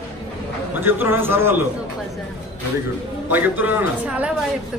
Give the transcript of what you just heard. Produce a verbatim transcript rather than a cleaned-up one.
మంచి చెప్తున్నా సార్ వాళ్ళు? Very good. బాగా చెప్తున్నా? చాలా బాగా చెప్తున్నారు.